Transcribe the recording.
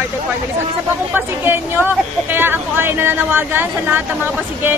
Party List. At isa po akong Pasigueño, kaya ako ay nananawagan sa lahat ng mga Pasigueño.